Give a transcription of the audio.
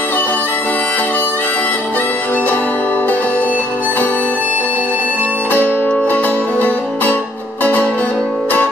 (no speech)